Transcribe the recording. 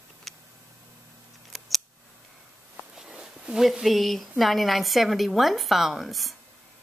With the 9971 phones,